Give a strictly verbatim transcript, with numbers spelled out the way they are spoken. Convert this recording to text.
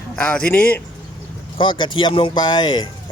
อ้าวทีนี้ ก็กระเทียมลงไป